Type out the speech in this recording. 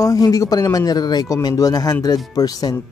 Hindi ko pa rin naman nire-recommend 100%.